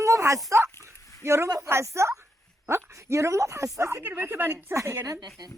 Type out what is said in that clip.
뭐 봤어? 여러분 봤어? 어? 여러분 봤어? 새끼를 왜 이렇게 많이 쳤어 얘는?